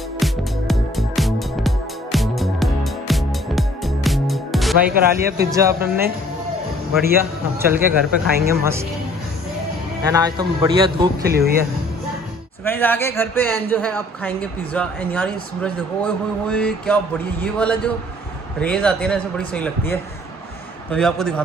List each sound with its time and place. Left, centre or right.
0.2 s music: centre
4.9 s speech: right
5.5 s a man's voice: centre
7.9 s speech: right
10.0 s a man's voice: centre
11.2 s speech: right
12.6 s a man's voice: centre